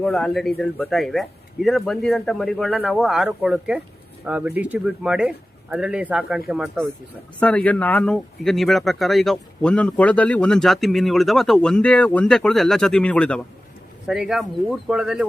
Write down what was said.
Already ಇದ್ರಲ್ಲಿ ಬರ್ತಾ ಇವೆ. ಇದರಲ್ಲಿ ಬಂದಿದಂಥ ಮರಿಗಳನ್ನ ನಾವು ಆರು ಕೊಳಕ್ಕೆ ಡಿಸ್ಟ್ರಿಬ್ಯೂಟ್ ಮಾಡಿ ಅದರಲ್ಲಿ ಸಾಕಾಣಿಕೆ ಮಾಡ್ತಾ ಹೋಗ್ತೀವಿ ಸರ್. ಸರ್, ಈಗ ನೀವು ಹೇಳೋ ಪ್ರಕಾರ ಈಗ ಒಂದೊಂದು ಕೊಳದಲ್ಲಿ ಒಂದೊಂದು ಜಾತಿ ಮೀನುಗಳಿದಾವ ಅಥವಾ ಒಂದೇ ಒಂದೇ ಕೊಳದಲ್ಲಿ ಎಲ್ಲ ಜಾತಿ ಮೀನುಗಳಿದಾವ? ಸರ್, ಈಗ ಮೂರು ಕೊಳದಲ್ಲಿ.